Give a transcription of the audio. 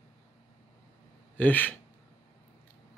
Ish.